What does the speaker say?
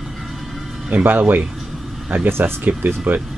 And by the way, I guess I skipped this, but